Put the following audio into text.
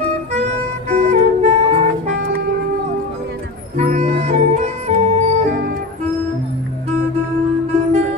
(no speech)